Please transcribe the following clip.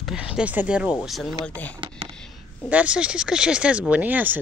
De astea de rouă sunt multe. Dar să știți că și astea sunt bune. Ia să